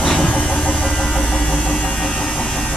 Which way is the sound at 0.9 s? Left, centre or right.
Left.